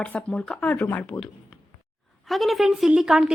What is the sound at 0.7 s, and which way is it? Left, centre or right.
Speech, left.